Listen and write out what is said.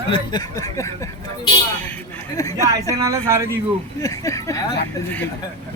আইসে নালে সারে দিব।